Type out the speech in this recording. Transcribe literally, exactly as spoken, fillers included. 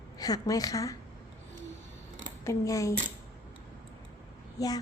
หักไหมคะ เป็นไง ยาก